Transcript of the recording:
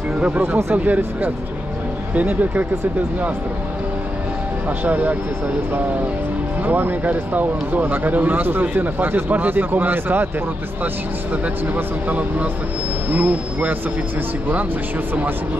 Vă propun să-l verificați. Penibil cred că sunteți dumneavoastră. Așa reacție să aveți la oameni care stau în zonă, care au venit să susțină. Faceți parte din comunitate. Protestați și stătea cineva să uita la dumneavoastră, nu voia să fiți în siguranță și eu să mă asigur.